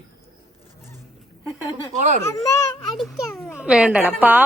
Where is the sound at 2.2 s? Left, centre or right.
Centre.